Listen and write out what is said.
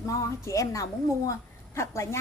Mo, chị em nào muốn mua thật là nhanh.